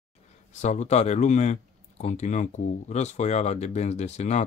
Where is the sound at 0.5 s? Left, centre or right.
Left.